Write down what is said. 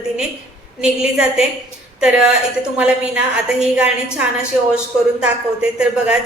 पद्धतीने निघली जाते. तर इथे तुम्हाला मी ना आता ही गाळणी छान अशी वॉश करून दाखवते. तर बघा.